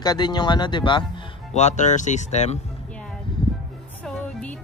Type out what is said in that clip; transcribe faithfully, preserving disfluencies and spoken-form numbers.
Ka din yung ano, 'di ba? Water system. Yan. So, dito